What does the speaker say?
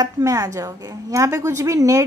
में आ जाओगे। यहाँ पे कुछ भी नेट।